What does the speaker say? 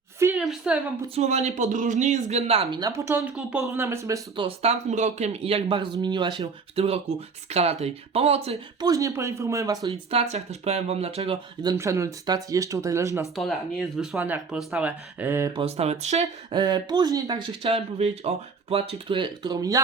W filmie przedstawię Wam podsumowanie pod różnymi względami. Na początku porównamy sobie to z tamtym rokiem i jak bardzo zmieniła się w tym roku skala tej pomocy. Później poinformuję Was o licytacjach, też powiem Wam, dlaczego jeden przedmiot licytacji jeszcze tutaj leży na stole, a nie jest wysłany jak pozostałe trzy. Później także chciałem powiedzieć o wpłacie, którą ja